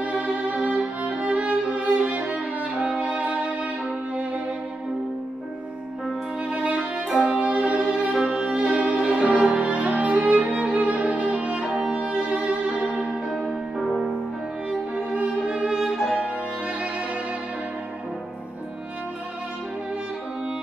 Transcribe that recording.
(no speech)